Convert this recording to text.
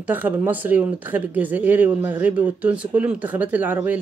المنتخب المصري والمنتخب الجزائري والمغربي والتونسي، كل المنتخبات العربية.